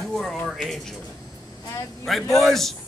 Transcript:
You are our angel. Right, boys?